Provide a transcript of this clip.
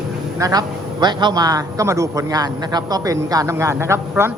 นะครับ แวะเข้ามาก็มาดูผลงานนะครับ ก็เป็นการทำงานนะครับเพราะฉะนั้น